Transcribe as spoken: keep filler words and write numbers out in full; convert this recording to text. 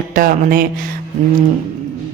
একটা মানে।